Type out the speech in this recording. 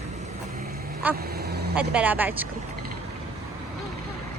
Al. Hadi beraber çıkın.